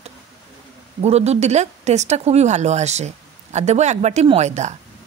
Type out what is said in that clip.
গুঁড়ো দুধ দিলে টেস্টটা খুবই ভালো আসে। আর দেবো এক বাটি ময়দা।